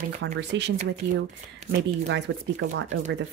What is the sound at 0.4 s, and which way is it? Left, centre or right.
Speech, right.